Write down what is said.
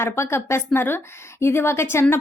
అరప కప్పేస్తున్నారు. ఇది ఒక చిన్న